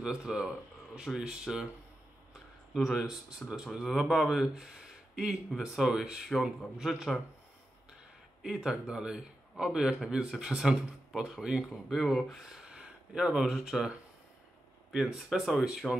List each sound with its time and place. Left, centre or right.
0.0 s speech: centre
2.7 s speech: centre
6.3 s speech: centre
6.8 s speech: centre
8.6 s speech: centre
11.9 s speech: centre
12.4 s a sound: centre
13.3 s speech: centre